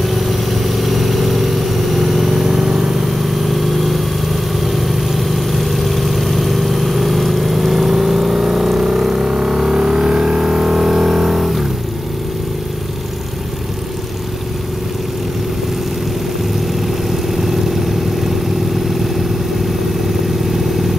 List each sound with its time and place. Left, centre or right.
0.0 s vehicle: centre
3.4 s vehicle: centre